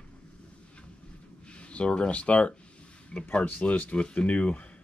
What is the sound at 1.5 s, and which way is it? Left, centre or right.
Speech, left.